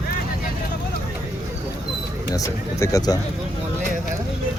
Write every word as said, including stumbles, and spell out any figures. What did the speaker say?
असं प्रत्येकाचा.